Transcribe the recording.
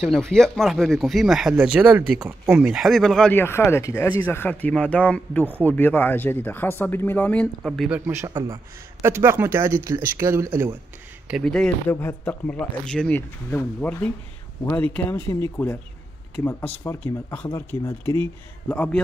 وفياء، مرحبا بكم في محل جلال الديكور. أمي الحبيبة الغالية، خالتي العزيزة، خالتي مدام، دخول بضاعة جديدة خاصة بالميلامين، ربي يبارك ما شاء الله. أطباق متعددة الأشكال والألوان. كبداية نبداو بهذا الطقم الرائع الجميل، اللون الوردي، وهذه كامل فيهم les couleurs، كما الأصفر، كما الأخضر، كما ال gris، الأبيض.